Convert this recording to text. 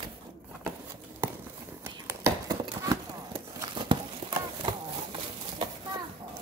Castle. The castle. The castle.